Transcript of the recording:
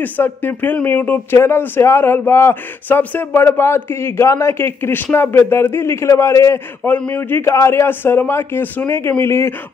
शक्ति film YouTube channel से आ रहल बा। सबसे बड़ बात कि इ गाना के कृष्णा बेदर्दी लिखले बारे और म्यूजिक आर्या शर्मा के सुने के मिली।